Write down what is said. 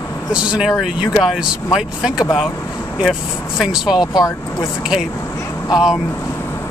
This is an area you guys might think about if things fall apart with the Cape.